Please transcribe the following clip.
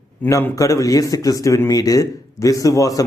நம் கடவுள் இயேசு கிறிஸ்துவின் மீது விசுவாசம்.